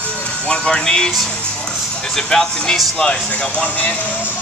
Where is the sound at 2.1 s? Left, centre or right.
Centre.